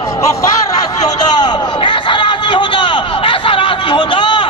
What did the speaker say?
गफ्फार राजी हो जा, ऐसा राजी हो जा, ऐसा राजी हो जा।